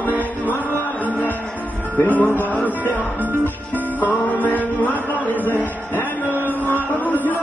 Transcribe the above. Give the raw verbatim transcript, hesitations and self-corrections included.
Emmène-moi voir la mer, fais-moi voir l'océan, emmène-moi dans les airs, aime-moi.